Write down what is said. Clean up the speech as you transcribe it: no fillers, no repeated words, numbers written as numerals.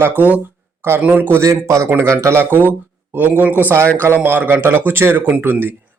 కర్నూలుకు ఉదయం 11 గంటలకు, ఒంగోలుకు సాయంకాలం 6 గంటలకు చేరుకుంటుంది.